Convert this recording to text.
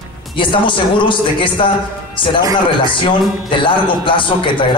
Y estamos seguros de que esta será una relación de largo plazo que traerá.